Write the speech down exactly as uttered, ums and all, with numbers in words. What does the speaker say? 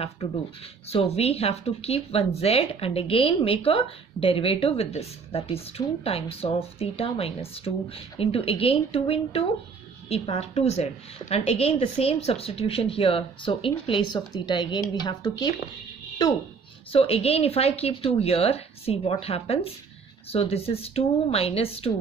Have to do. So we have to keep one z and again make a derivative with this, that is two times of theta minus two into again two into e power two z, and again the same substitution here. So in place of theta again we have to keep two. So again if I keep two here, see what happens. So this is two minus two.